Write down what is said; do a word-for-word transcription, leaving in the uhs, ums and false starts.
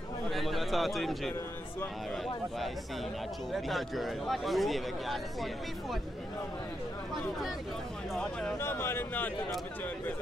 I'm gonna talk to him, Jay. Alright, so I see you, not your big girl. See if I can see it. No man, him not do nothing.